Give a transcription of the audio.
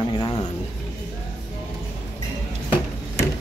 Turn it on.